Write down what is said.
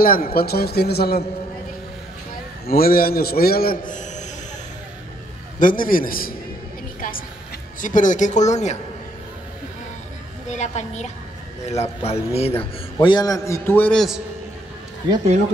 Alan, ¿cuántos años tienes, Alan? 9 años. Oye, Alan, ¿de dónde vienes? De mi casa. Sí, pero ¿de qué colonia? De La Palmira. De La Palmira. Oye, Alan, ¿y tú eres? Fíjate bien lo que